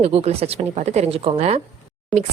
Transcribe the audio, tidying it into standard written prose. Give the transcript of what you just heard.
கூகுளில் சர்ச் பண்ணி பார்த்து தெரிஞ்சுக்கோங்க. மிக்ஸி.